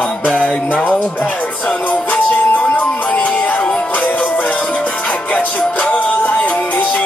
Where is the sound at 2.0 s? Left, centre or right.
Left.